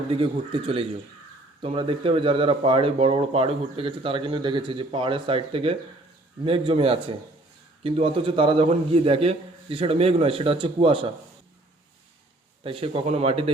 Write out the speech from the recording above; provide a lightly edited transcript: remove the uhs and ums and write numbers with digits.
দিকে ঘুরতে চলে যেও। তোমরা দেখতে হবে যারা যারা পাহাড়ে, বড় বড় পাহাড়ে ঘুরতে গেছে, তারা কিন্তু দেখেছে যে পাহাড়ের সাইড থেকে মেঘ জমে আছে, কিন্তু অথচ তারা যখন গিয়ে দেখে যে সেটা মেঘ নয়, সেটা হচ্ছে কুয়াশা। তাই সে কখনো মাটিতে।